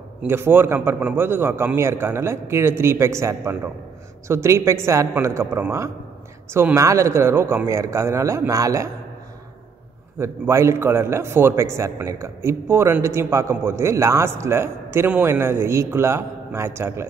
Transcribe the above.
இங்கே 4 கம்பேர் பண்ணும்போது கம்மியாக இருக்குது, அதனால் கீழே 3 பெக்ஸ் ஆட் பண்ணுறோம். So 3 pegs add பண்ணதுக்கப்புறமா ஸோ மேலே இருக்கிற ரோ கம்மியாக இருக்குது, அதனால் மேலே வயலட் கலரில் 4 பெக்ஸ் ஆட் பண்ணியிருக்கேன். இப்போது ரெண்டுத்தையும் பார்க்கும்போது லாஸ்ட்டில் திரும்பவும் என்னது ஈக்குவலாக மேட்ச் ஆகலை.